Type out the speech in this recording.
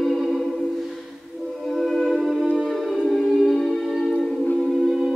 (no speech)